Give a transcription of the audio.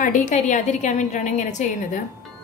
അടി കരിയാതിരിക്കാൻ വേണ്ടിയിട്ടാണ് ഇങ്ങനെ ചെയ്യുന്നത്.